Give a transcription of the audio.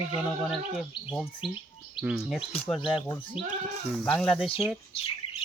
জনগণেরকে বলছি, নেতৃ পর্যায়ে বলছি, বাংলাদেশের।